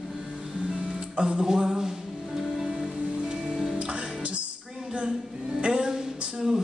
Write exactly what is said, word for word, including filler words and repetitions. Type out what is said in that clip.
Of the world. Just screamed it into.